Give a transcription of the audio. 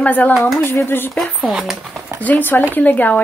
Mas ela ama os vidros de perfume. Gente, olha que legal.